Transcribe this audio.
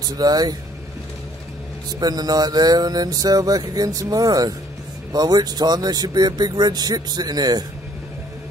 Today, spend the night there and then sail back again tomorrow. By which time there should be a big red ship sitting here.